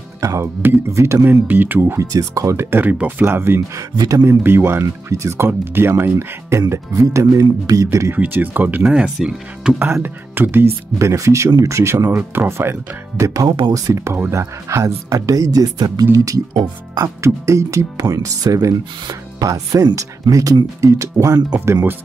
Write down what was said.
Vitamin B2, which is called riboflavin, vitamin B1, which is called thiamine, and vitamin B3, which is called niacin. To add to this beneficial nutritional profile, the pawpaw seed powder has a digestibility of up to 80.7%, making it one of the most